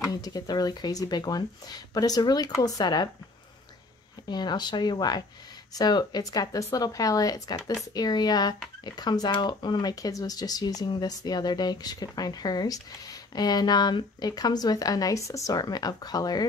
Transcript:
Need to get the really crazy big one. But it's a really cool setup, and I'll show you why. So it's got this little palette, it's got this area, it comes out. One of my kids was just using this the other day because she could find hers. And it comes with a nice assortment of colors.